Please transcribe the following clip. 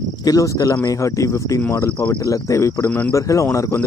கிர்லோஸ்கர்ல Megha T15 model power tiller தேவைப்படும் நண்பர்கள் ஓனருக்கு வந்து